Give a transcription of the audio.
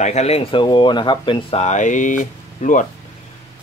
ายคันเร่ง servo นะครับ เป็นสาย ลวด